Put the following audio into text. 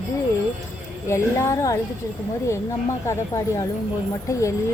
எல்லாரும் அழுதுட்டு இருக்கும்போது எங்கள் அம்மா கதை பாடி அழுவும்போது மட்டும்.